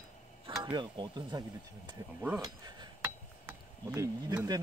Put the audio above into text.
그래갖고 어떤 사기를 치는데? 아, 몰라 나도. 어때? 이득 되는.